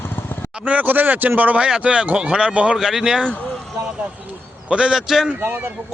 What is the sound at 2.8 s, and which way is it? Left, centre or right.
Speech, centre.